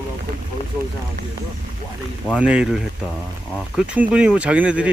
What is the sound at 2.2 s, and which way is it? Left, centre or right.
Speech, centre.